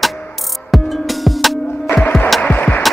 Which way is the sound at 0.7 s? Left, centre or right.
Centre.